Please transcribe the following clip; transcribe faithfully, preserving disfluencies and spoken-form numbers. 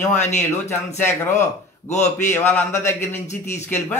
అనిలు, చంద్రశేఖరు, గోపి వాళ్ళందరి దగ్గర నుంచి తీసుకెళ్ళిపోయి.